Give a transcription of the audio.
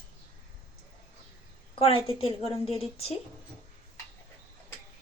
কড়াইতে তেল গরম দিয়ে দিচ্ছি।